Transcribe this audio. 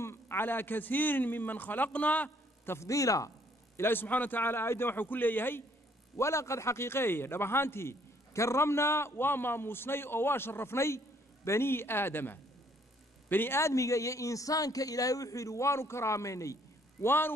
Calaa kasiirin miman khalaqnaa tafdiila. Ilaahay subxana wa tacaala aayaddan waxuu ku leeyahay: walaqad, xaqiiqeeye, dhab ahaantii, karamnaa, waa maamuusnay oo waa sharrafnay, banii aadama, bani aadmiga iyo insaanka. Ilaahay wuxuu yidhi waanu karaamaynay, waanu.